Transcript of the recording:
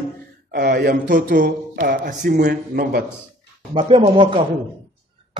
Ya mtoto Asimwe Norbert. Mapema mwaka huu.